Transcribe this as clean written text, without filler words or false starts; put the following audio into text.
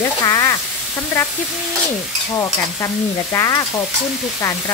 ด้อค่ะ สำหรับคลิปนี้พ้อกันส่ำนี้ละจ้า ขอบคุณทุกการรับ